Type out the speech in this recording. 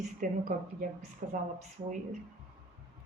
Ну, как я бы сказала б, свой.